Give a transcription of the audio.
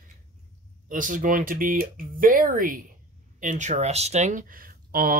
This is going to be very interesting.